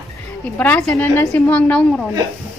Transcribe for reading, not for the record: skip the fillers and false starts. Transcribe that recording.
Ibrasa na na si Muang naong ron.